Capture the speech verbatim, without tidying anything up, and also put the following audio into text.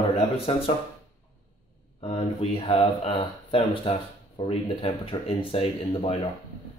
Level sensor, and we have a thermostat for reading the temperature inside in the boiler.